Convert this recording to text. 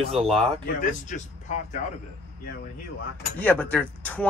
Use the lock? But this just popped out of it. Yeah, when he locked it. Yeah, but they're 20.